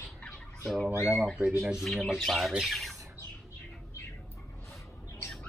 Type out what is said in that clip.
So malamang pwede na din niya magpares.